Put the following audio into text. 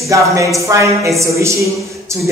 Government find a solution to the